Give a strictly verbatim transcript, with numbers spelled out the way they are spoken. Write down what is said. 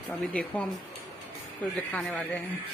तो अभी देखो हम कुछ दिखाने वाले हैं।